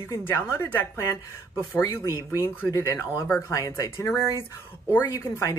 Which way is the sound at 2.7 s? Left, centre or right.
Left.